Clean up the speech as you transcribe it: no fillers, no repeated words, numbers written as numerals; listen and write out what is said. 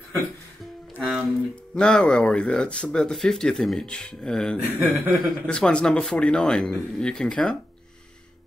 No, Elry, that's about the 50th image. This one's number 49. You can count?